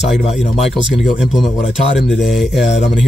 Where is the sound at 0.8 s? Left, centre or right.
Centre.